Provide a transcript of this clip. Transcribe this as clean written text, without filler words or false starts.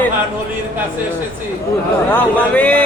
মহান ওলির কাছে এসেছি।